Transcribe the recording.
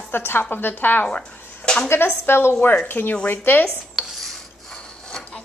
The top of the tower. I'm going to spell a word. Can you read this? I